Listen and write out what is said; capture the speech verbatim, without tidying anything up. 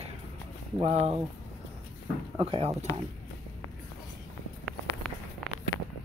Well, okay, all the time.